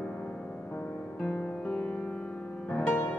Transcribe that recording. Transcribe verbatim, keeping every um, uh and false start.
(no speech)